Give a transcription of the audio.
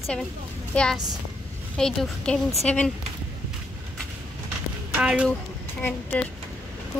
7, yes, এইটো cabin 7 আৰু enter.